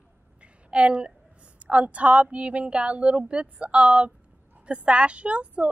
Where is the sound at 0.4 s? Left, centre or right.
Right.